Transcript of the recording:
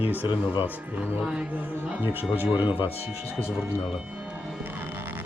Nie jest renowacja, nie przechodziło renowacji, wszystko jest w oryginale.